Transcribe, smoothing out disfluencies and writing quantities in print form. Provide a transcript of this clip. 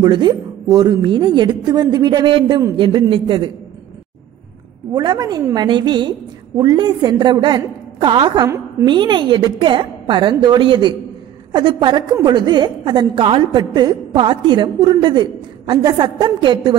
பொழுது ஒரு மீனை எடுத்து வந்து விட வேண்டும் என்று நினைத்தது. உழவனின் மனைவி உள்ளே சென்றவுடன் காகம் மீனை எடுக்க பறந்தோடியது. அது பறக்கும் பொழுது அதன் கால் பட்டு பாத்திரம் உருண்டது. அந்த சத்தம் கேட்டு